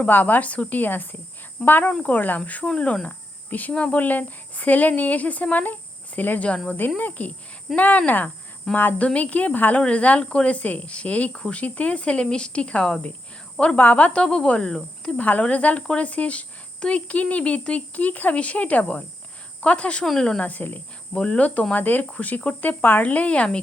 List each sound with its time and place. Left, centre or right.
0.0 s speech: left